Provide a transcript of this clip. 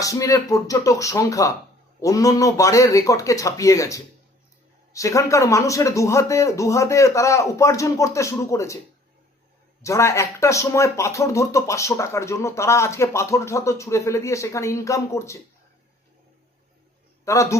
কাশ্মীরের পর্যটক সংখ্যা অন্যান্য বারের রেকর্ডকে ছাপিয়ে গেছে। সেখানকার মানুষের দুহাতে দুহাতে তারা উপার্জন করতে শুরু করেছে। যারা একটা সময় পাথর ধরতো 500 টাকার জন্য, তারা আজকে পাথর ঠাথর ছুঁড়ে ফেলে দিয়ে সেখানে ইনকাম করছে। তারা।